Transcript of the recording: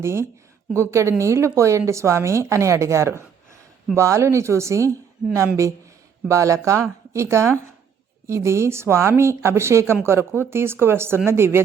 గుక్కెడు నీళ్లు పోయండి స్వామి అని అడిగారు. బాలుని చూసి నంబి, బాలక, ఇక ఇది స్వామి అభిషేకం కొరకు తీసుకువస్తున్న దివ్య.